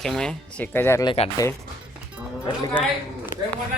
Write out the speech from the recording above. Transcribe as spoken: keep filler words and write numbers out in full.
મેં શીખે એટલે કાઢે. એટલે.